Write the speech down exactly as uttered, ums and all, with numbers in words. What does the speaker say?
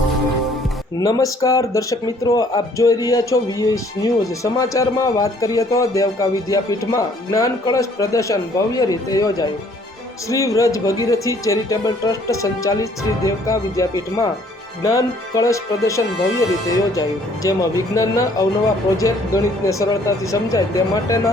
નમસ્કાર દર્શક મિત્રો, આપ જોઈ રહ્યા છો વીએસ ન્યૂઝ. સમાચારમાં વાત કરીએ તો દેવકા વિદ્યાપીઠમાં જ્ઞાન કળશ પ્રદર્શન ભવ્ય રીતે યોજાયું. શ્રી વ્રજ ભગીરથી ચેરિટેબલ ટ્રસ્ટ સંચાલિત શ્રી દેવકા વિદ્યાપીઠમાં જ્ઞાન કળશ પ્રદર્શન ભવ્ય રીતે યોજાયું, જેમાં વિજ્ઞાનના અવનવા પ્રોજેક્ટ, ગણિતને સરળતાથી સમજાય તે માટેના.